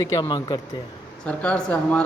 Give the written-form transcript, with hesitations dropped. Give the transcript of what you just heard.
क्या मांग करते हैं? सरकार से हमारा।